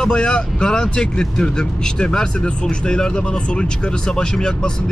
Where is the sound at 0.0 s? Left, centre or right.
Left.